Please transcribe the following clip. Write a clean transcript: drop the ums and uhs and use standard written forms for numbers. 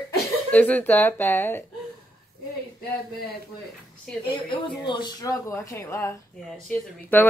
Is it that bad? It ain't that bad, but it was a little struggle. I can't lie. Yeah, she is a reaper.